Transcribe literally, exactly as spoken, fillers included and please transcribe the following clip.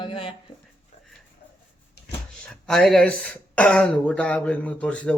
Hi guys, ಊಟ ಆಗಲಿ ನಿಮಗೆ ತೋರಿಸಿದೆ.